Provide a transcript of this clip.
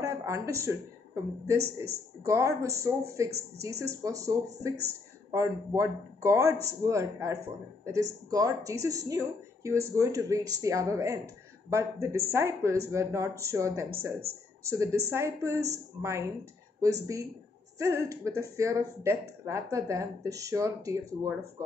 I've understood from this is God was so fixed, Jesus was so fixed on what God's word had for him. That is, Jesus knew he was going to reach the other end, but the disciples were not sure themselves. So the disciples' mind was being filled with the fear of death rather than the surety of the word of God.